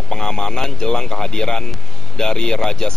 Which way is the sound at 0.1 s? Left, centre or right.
Left.